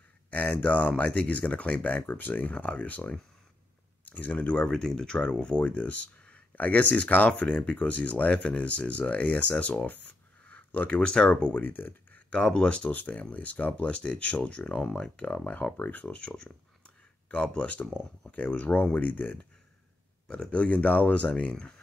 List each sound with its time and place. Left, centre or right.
0.3 s speech: left
2.5 s speech: left
4.6 s speech: centre; by 10.8 s left
11.0 s speech: left
11.5 s speech: left
12.3 s speech: left
12.9 s speech: left
13.8 s speech: left
15.2 s speech: left
15.5 s speech: left
16.2 s speech: left
16.8 s a sound: left
18.3 s speech: left
20.2 s speech: left